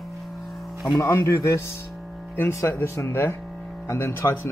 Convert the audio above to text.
I'm going to undo this, insert this in there, and then tighten